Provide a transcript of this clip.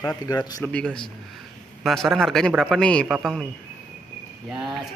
300 lebih guys. Nah, sekarang harganya berapa nih Papang nih? Ya.